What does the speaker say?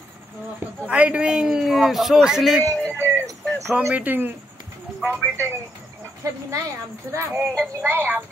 I doing so sleep from eating. खेबही नहि आम चूड़ा?